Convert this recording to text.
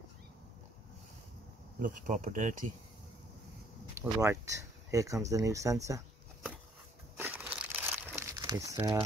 Looks proper dirty. Alright, here comes the new sensor. It's